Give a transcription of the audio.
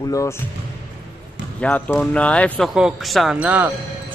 Για τον εύστοχο ξανά.